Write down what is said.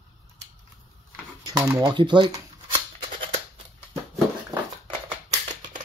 Try Milwaukee plate.